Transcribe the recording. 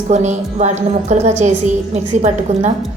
కొని వాటిని ముక్కలుగా చేసి మిక్సీ పట్టుకుందాం.